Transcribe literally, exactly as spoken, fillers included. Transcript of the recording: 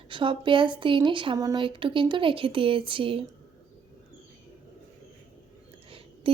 সব পেঁয়াজ দিইনি, সামান্য একটু কিন্তু রেখে দিয়েছি।